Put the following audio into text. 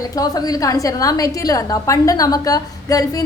Close വ്യൂവിൽ കാണിച്ചു തരുന്നത് ആ മെറ്റീരിയൽ കണ്ടോ? പണ്ട് നമുക്ക് ഗൾഫിൽ.